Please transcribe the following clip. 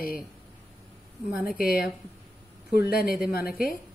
మనకి పుళ్ళు అనేది మనకి.